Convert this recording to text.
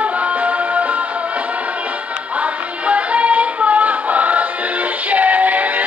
Our dreams were made for us to share.